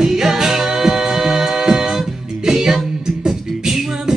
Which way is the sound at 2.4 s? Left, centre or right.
Centre.